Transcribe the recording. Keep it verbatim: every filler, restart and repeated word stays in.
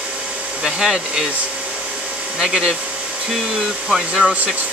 The head is negative two point zero six.